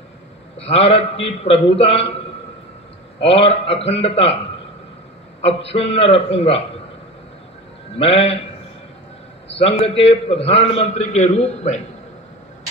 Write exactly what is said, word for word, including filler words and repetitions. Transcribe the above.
भारत की प्रभुता और अखंडता अक्षुण्ण रखूंगा। मैं संघ के प्रधानमंत्री के रूप में।